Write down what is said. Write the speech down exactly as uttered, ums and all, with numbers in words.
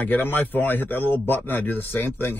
I get on my phone, I hit that little button, I do the same thing.